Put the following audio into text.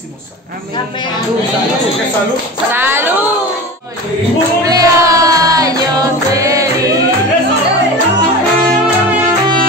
Amén. Así que salud. ¡Salud! ¡Cumpleaños feliz!